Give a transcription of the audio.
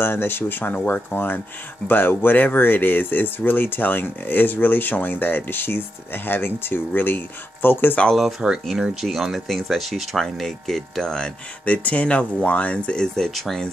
That she was trying to work on. But whatever it is, it's really telling, it's really showing that she's having to really focus all of her energy on the things that she's trying to get done. The Ten of Wands is a